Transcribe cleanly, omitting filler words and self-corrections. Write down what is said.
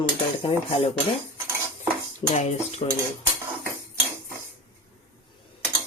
মুগ ডালটাকে আমি ভালো করে ড্রাই রোস্ট করে নেব।